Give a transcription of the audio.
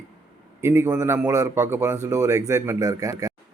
இன்றைக்கி வந்து நான் மூலவர் பார்க்க போகிறேன்னு சொல்லிட்டு ஒரு எக்ஸைட்மெண்ட்டில் இருக்கேன்.